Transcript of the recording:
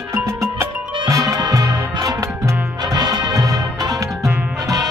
(no speech)